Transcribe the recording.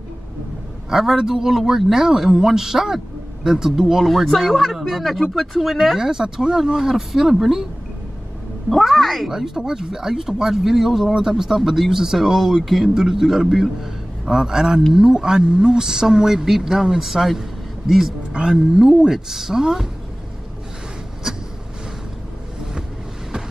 I'd rather do all the work now in one shot than to do all the work now. So you had a feeling that you put two in there? Yes, I told you I know I had a feeling, Brittany. Why? I used to watch videos and all that type of stuff, but they used to say, "Oh, we can't do this. You gotta be." And I knew somewhere deep down inside these, I knew it, son.